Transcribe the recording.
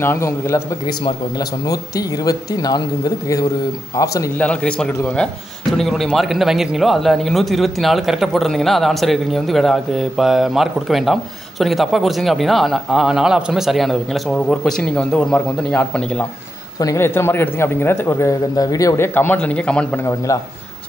4 உங்களுக்கு எல்லாத்துக்குமே grace mark, ஓகேங்களா? ஸோ 124ங்கிறது கிரேஸ், ஒரு ஆப்ஷன் இல்லாதனால கிரேஸ் மார்க் எடுத்துக்கோங்க. ஸோ நீங்கள் உங்களுடைய மார்க் என்ன வாங்கியிருக்கீங்களோ அதில் நீங்கள் 124 கரெக்டாக போட்டிருந்தீங்கன்னா அது ஆன்சர் நீங்கள் வந்து இப்போ மார்க் கொடுக்க வேண்டாம். ஸோ நீங்கள் தப்பாக குறிச்சிங்க அப்படின்னா 4 ஆப்ஷனுமே சரியானது, ஓகேங்களா? ஸோ ஒரு கொஸ்டின் நீங்கள் வந்து ஒரு மார்க் வந்து நீங்கள் ஆட் பண்ணிக்கலாம். ஸோ நீங்கள் எத்தனை மார்க் எடுத்தீங்க அப்படிங்கிறத ஒரு இந்த வீடியோவுடைய கமெண்ட்டில் நீங்கள் கமெண்ட் பண்ணுங்கள், ஓகேங்களா?